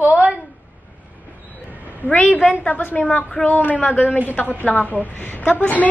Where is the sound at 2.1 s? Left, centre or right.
Left.